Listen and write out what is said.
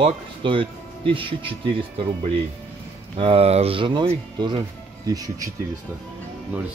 Лак стоит 1400 рублей. А ржаной тоже 1400.